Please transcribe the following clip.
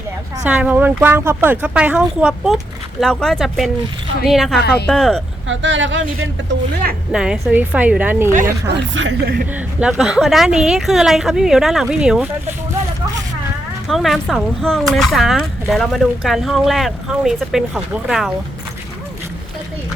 แล้วใช่ ใช่เพราะมันกว้างพอเปิดเข้าไปห้องครัวปุ๊บ เราก็จะเป็นนี่นะคะเคาน์เตอร์ เคาน์เตอร์แล้วก็อันนี้เป็นประตูเลื่อน ไหนสวิตช์ไฟอยู่ด้านนี้นะคะ แล้วก็ด้านนี้คืออะไรคะพี่หมิวด้านหลังพี่หมิว เป็นประตูเลื่อนแล้วก็ห้องน้ ห้องน้ำสองห้องนะจ๊ะ เดี๋ยวเรามาดูกันห้องแรกห้องนี้จะเป็นของพวกเรา สติ